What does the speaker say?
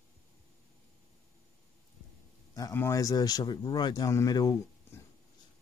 Atomizer, shove it right down the middle.